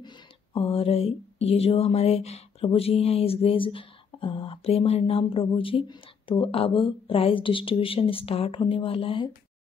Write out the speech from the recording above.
और ये जो हमारे प्रभु जी हैं, इस ग्रेज प्रेम हरिनाम प्रभु जी। तो अब prize distribution start होने वाला है।